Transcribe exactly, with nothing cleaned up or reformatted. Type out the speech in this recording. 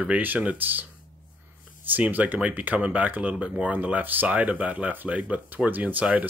It's, it seems like it might be coming back a little bit more on the left side of that left leg, but towards the inside.